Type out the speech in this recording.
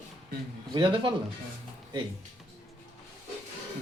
হুম। বুঝাতে পারলাম? এই।